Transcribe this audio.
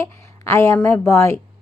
I am a boy.